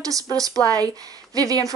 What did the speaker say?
Display Vivian.